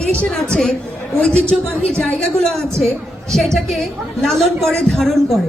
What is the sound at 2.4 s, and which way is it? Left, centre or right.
A woman's voice, centre.